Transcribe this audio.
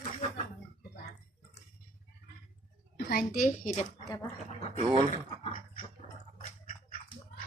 Fandi hidup apa?